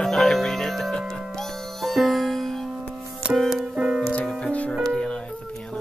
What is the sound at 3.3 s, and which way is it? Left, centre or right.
Music, centre.